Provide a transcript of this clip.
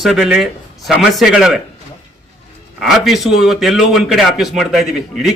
ಪುರಸಭೆಯಲ್ಲಿ ಸಮಸ್ಯೆಗಳವೆ. Office ಇವತ್ತು ಎಲ್ಲೋ ಒಂದ್ ಕಡೆ ಆಫೀಸ್ ಮಾಡ್ತಾ ಇದೀವಿ. ಇಡೀ.